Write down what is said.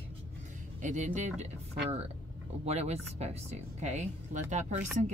It ended for what it was supposed to, okay? Let that person